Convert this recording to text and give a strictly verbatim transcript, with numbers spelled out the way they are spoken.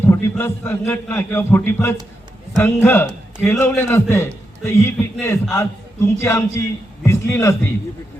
Forty plus संघटना किंवा forty plus संघ खेळवले नसते तर ही फिटनेस आज तुमची आमची दिसली नसती.